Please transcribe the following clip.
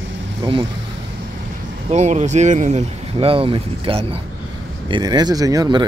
Cómo reciben en el lado mexicano. Miren, ese señor me